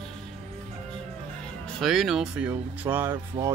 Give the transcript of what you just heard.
So you know, for your try for all.